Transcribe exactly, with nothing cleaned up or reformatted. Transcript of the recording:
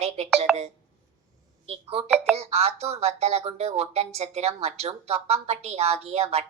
நடைபெற்றது. இக்கூட்டத்தில் ஆத்தூர், வத்தலகுண்டு, ஒட்டன்சத்திரம் மற்றும் தொப்பம்பட்டி ஆகிய வட்ட.